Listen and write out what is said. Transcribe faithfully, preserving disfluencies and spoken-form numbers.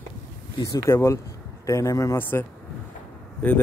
কিছু কেবল ten M M আছে। এই।